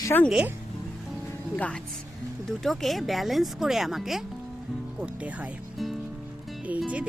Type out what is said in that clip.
সঙ্গে গাছ দুটোকে ব্যালেন্স করে আমাকে করতে হয়। এই যে।